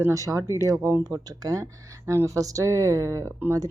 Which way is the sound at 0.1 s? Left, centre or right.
Right.